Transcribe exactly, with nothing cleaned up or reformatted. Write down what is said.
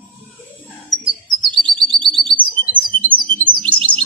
(no speech)